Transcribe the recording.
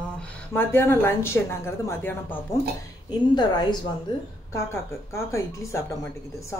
மத்தியானம் லஞ்ச் என்னங்கிறது மத்தியானம் பார்ப்போம். இந்த ரைஸ் வந்து காக்காக்கு, காக்கா இட்லி சாப்பிட மாட்டேங்குது.